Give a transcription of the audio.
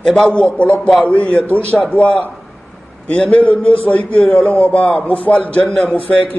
Ẹ bá wo ọ̀pọ̀lọpọ̀ àwọn èèyàn tó ń ṣàdúà, èèyàn mélòó ni ó sọ ipé rẹ̀ ọlọ́wọ́ ọba, mo fọ́ aljanna, mo fẹ́ kí.